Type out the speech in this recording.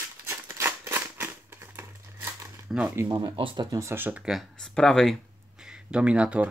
No i mamy ostatnią saszetkę z prawej. Dominator.